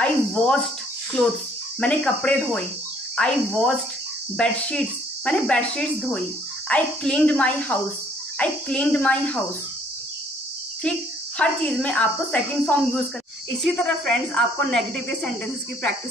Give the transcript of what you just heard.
I washed clothes, मैंने कपड़े धोए। I washed bedsheets, मैंने बेडशीट्स धोई। I cleaned my house, I cleaned my house. ठीक, हर चीज में आपको second form use करना। इसी तरह फ्रेंड्स आपको नेगेटिव के सेंटेंसेस की प्रैक्टिस।